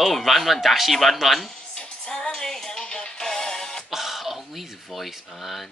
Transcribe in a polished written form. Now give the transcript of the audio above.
Oh, Run Run Dashi Run Run. Oh, Only's voice, man.